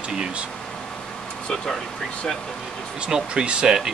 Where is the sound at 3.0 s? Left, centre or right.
Centre.